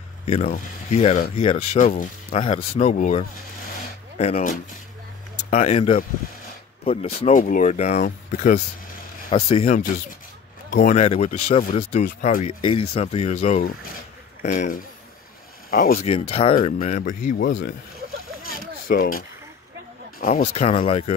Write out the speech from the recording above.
You know, he had a shovel. I had a snowblower, and I end up putting the snowblower down because I see him just going at it with the shovel. This dude's probably 80-something years old, and I was getting tired, man, but he wasn't. So I was kind of like,